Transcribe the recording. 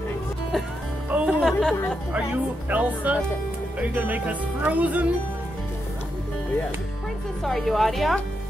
Oh, are you Elsa? Are you gonna make us frozen? Yeah. Which princess are you, Adia?